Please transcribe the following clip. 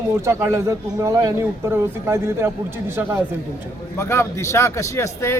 मोर्चा काढला, जर तुम्हाला यांनी उत्तर व्यवस्थित नाही दिली तर या पुढची दिशा काय असेल तुमची? बघा, दिशा कशी असते.